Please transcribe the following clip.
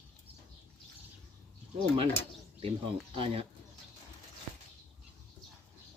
โอ้มันเต็มท้องอาเนี่ย